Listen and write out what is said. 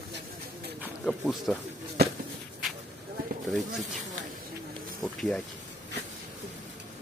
Капуста 30 по 5.